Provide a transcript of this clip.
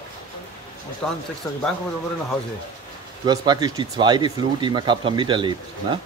Und dann 6 Tage Bank und dann wieder nach Hause. Du hast praktisch die zweite Flut, die wir gehabt haben, miterlebt, ne?